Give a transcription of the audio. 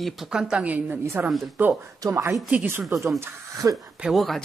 이 북한 땅에 있는 이 사람들도 좀 IT 기술도 좀 잘 배워가지고.